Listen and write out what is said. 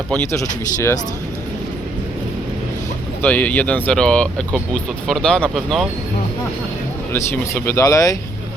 Japonii też oczywiście jest. Tutaj 1.0 EcoBoost od Forda na pewno. Lecimy sobie dalej.